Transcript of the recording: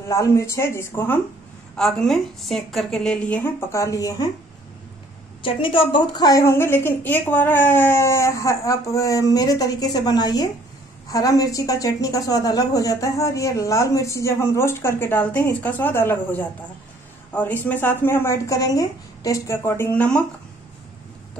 लाल मिर्च है जिसको हम आग में सेक करके ले लिए हैं, पका लिए हैं। चटनी तो आप बहुत खाए होंगे, लेकिन एक बार आप मेरे तरीके से बनाइए। हरा मिर्ची का चटनी का स्वाद अलग हो जाता है और ये लाल मिर्ची जब हम रोस्ट करके डालते हैं इसका स्वाद अलग हो जाता है। और इसमें साथ में हम ऐड करेंगे टेस्ट के अकॉर्डिंग नमक। तो